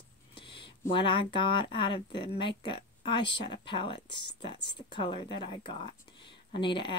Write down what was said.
What I got out of the makeup eyeshadow palettes, that's the color that I got. I need to